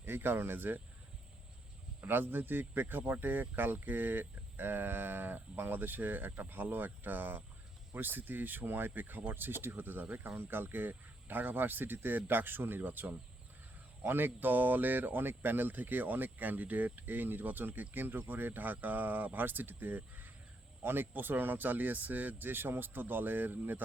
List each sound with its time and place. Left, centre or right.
0.0 s speech: right
2.0 s speech: right